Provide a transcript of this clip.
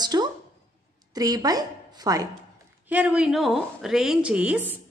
To 3 by 5. Here we know range is